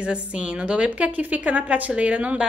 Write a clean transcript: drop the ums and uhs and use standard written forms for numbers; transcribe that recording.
Assim, não dobrei porque aqui fica na prateleira, não dá.